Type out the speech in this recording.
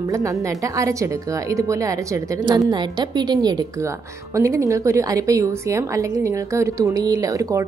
നമ്മൾ നന്നായിട്ട് അരച്ചെടുക്കുക. ഇതുപോലെ അരച്ചെടുത്തിട്ട് നന്നായിട്ട് പിഴിഞ്ഞെടുക്കുക. ഒന്നുകിൽ നിങ്ങൾക്കൊരു അരിപ്പ യൂസ് ചെയ്യാം, അല്ലെങ്കിൽ നിങ്ങൾക്ക് ഒരു തുണിയിൽ ഒരു